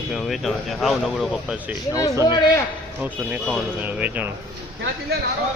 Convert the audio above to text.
રૂપિયામાં વેચાણો છે. હાવ નબળો કપાસ છે. 951 રૂપિયાનો વેચાણો.